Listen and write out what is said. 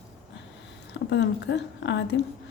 അപ്പോൾ നമുക്ക് ആദ്യം